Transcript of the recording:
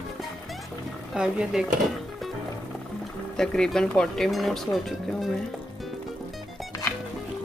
अब ये देखिए तकरीबन 40 मिनट्स हो चुके हुए हैं।